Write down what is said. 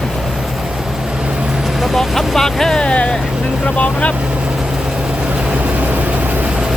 กระบอกค้ำฟางแค่ หนึ่งกระบอกนะครับ